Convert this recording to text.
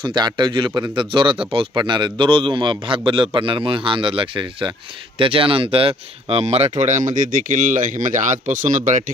ते 28 जुलैपर्यंत जोराचा पाऊस पडणार आहे. दररोज भाग बदलत पडणार, म्हणून हा अंदाज लक्षात घ्यायचा. त्याच्यानंतर मराठवाड्यामध्ये देखील हे म्हणजे आजपासूनच बऱ्याच.